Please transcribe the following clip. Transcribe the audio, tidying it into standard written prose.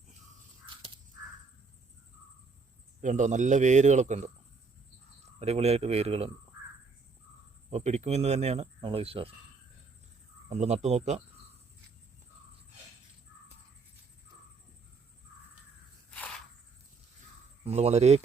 ഇതുണ്ടോ, നല്ല വേരുകളൊക്കെ ഉണ്ട്, അടിപൊളിയായിട്ട് വേരുകളുണ്ട്. അപ്പോൾ പിടിക്കുമെന്ന് തന്നെയാണ് നമ്മളെ വിശ്വാസം. നമ്മൾ നട്ടു നോക്കുക. നമ്മൾ വളരെ